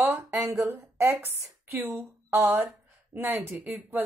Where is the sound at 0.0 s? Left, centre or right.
Right.